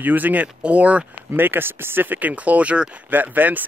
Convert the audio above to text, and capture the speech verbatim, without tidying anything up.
Using it, or make a specific enclosure that vents.